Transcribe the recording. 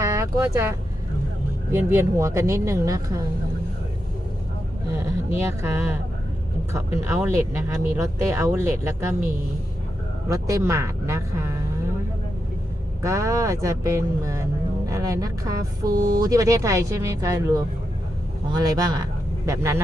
ก็จะ เวียนเวียนหัวกันนิดนึงนะคะ เนี่ยค่ะ เขาเป็น outlet นะคะ มีLotte Outlet แล้วก็มี Lotte Mart นะคะ ก็จะเป็นเหมือนอะไรนะคะฟูที่ประเทศไทยใช่ไหมคะรวม ของอะไรบ้างอะแบบนั้น.